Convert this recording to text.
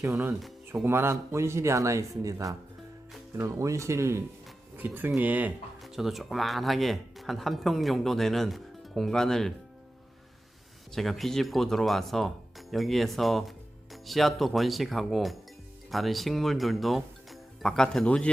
키우는 조그만한 온실이 하나 있습니다. 이런 온실 귀퉁이에 저도 조그만하게 한 한 평 정도 되는 공간을 제가 비집고 들어와서 여기에서 씨앗도 번식하고 다른 식물들도 바깥에 노지에.